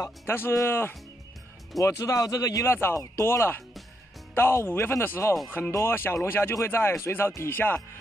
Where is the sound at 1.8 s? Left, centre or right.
Left.